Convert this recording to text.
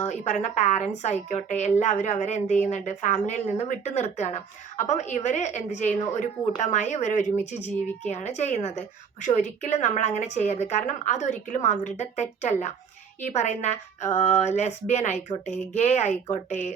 ഈ പറയുന്ന പാരൻസ് ആയിക്കോട്ടെ, എല്ലാവരും അവരെ എന്ത് ചെയ്യുന്നുണ്ട്? ഫാമിലിയിൽ നിന്ന് വിട്ടു നിർത്തുകയാണ്. അപ്പം ഇവർ എന്ത് ചെയ്യുന്നു? ഒരു കൂട്ടമായി ഇവർ ഒരുമിച്ച് ജീവിക്കുകയാണ് ചെയ്യുന്നത്. പക്ഷെ ഒരിക്കലും നമ്മൾ അങ്ങനെ ചെയ്യരുത്. കാരണം അതൊരിക്കലും അവരുടെ തെറ്റല്ല. ഈ പറയുന്ന ലെസ്ബിയൻ ആയിക്കോട്ടെ, ഗേ ആയിക്കോട്ടെ,